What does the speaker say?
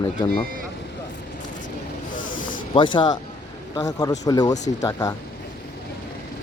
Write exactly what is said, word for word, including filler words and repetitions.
জন্য। পয়সা টাকা খরচ হলেও সেই টাকা।